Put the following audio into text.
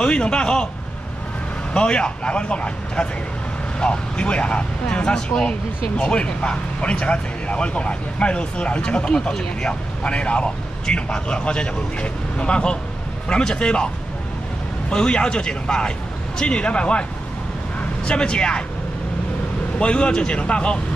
花200块，无要，来我跟你讲来，食较济咧，哦，几尾啊哈？这个才是五尾200，予恁食较济咧啦，我跟你讲来，莫啰嗦啦，你食较大腹肚食袂了，按呢啦好无？煮200块啊，看这食花卉的，200块，有人欲食这无？花卉也要少一200来，青鱼200块，啥物食的？花卉要少一200块。